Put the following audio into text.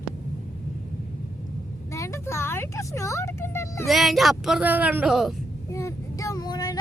വേണ്ട, താഴേക്ക് സ്നോ എടുക്കണ്ടല്ലോ. ഇത് അതിന്റെ അപ്പുറത്തൊക്കെ കണ്ടോ? എന്റെ മോനെ.